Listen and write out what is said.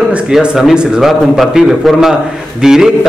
Que ya también se les va a compartir de forma directa.